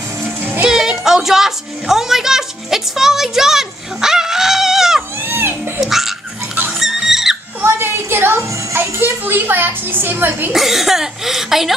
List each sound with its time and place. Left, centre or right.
0.4 s music: right
0.7 s music: centre
5.2 s music: right
5.8 s dog: centre
6.7 s pig: centre
7.6 s a sound: right
8.4 s music: right
10.5 s speech: centre